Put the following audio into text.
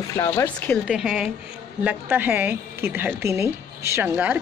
Flowers खिलते हैं, लगता है कि धरती ने श्रृंगार।